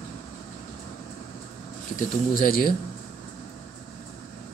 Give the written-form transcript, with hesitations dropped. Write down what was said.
Kita tunggu saja.